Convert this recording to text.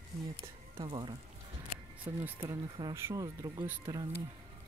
Нет товара. С одной стороны хорошо, а с другой стороны.